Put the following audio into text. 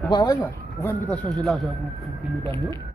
Ou pa wè, Jòj? Ou wè m gentan chanje lajan pou medam yo?